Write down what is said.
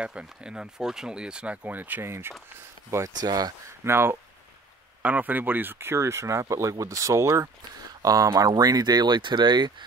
Happen, and unfortunately it's not going to change. But now, I don't know if anybody's curious or not, but like with the solar, on a rainy day like today,